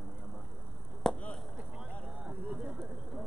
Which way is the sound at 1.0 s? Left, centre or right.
Centre.